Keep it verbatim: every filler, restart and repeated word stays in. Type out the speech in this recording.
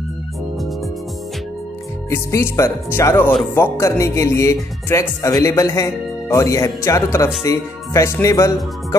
इस बीच पर चारों ओर वॉक करने के लिए ट्रैक्स अवेलेबल हैं और यह चारों तरफ से फैशनेबल।